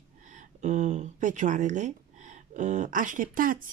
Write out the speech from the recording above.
Fecioarele, așteptați.